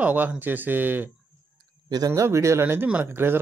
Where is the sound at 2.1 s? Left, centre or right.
Right.